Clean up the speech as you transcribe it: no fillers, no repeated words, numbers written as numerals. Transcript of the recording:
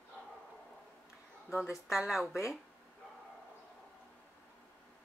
Donde está la V.